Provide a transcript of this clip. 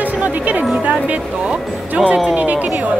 しのできる2段ベッド、常設にできるよう。